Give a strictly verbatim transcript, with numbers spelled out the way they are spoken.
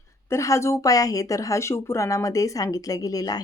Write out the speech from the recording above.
तर हा जो उपाय आहे तर हा शिवपुराणामध्ये सांगितला गेलेला आहे.